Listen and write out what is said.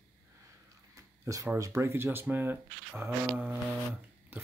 As far as brake adjustment, the